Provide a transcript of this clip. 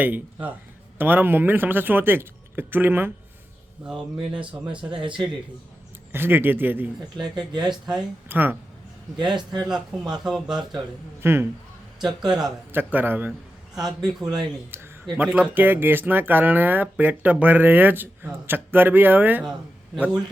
હા. તમારા મમ્મીની સમસ્યા શું હતી એકચ્યુઅલીમાં? મારા મમ્મીને સમસ્યા એસિડિટી. એસિડિટી હતી. એટલે કે ગેસ થાય. ગેસ થાય એટલે આખું માથામાં ભાર ચડે, ચક્કર આવે. ચક્કર આવે. આંખ બી ખુલાય નહીં એટલી. મતલબ કે ગેસના કારણે પેટ તો ભર રહે જ, ચક્કર બી આવે. હા, ને ઉલટી.